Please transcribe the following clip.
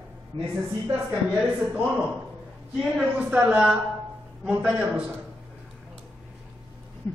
Necesitas cambiar ese tono. ¿Quién le gusta la montaña rusa?